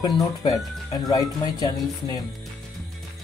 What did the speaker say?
Open Notepad and write my channel's name.